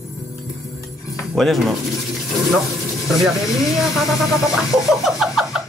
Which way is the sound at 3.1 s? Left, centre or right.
Centre.